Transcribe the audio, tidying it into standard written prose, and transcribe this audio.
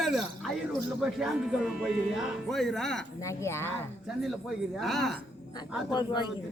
ஐயர் வீட்டுல போய் டேங்கு கழுவ போய்க்கிறியா? போய்க்கிறேன். சென்னையில போய்க்கிறியா?